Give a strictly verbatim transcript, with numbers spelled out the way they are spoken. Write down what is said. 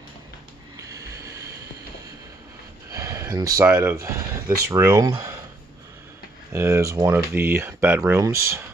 Inside of this room is one of the bedrooms.